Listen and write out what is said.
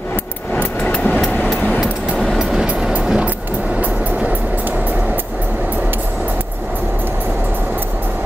(no speech)